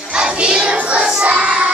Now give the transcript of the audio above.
A beautiful.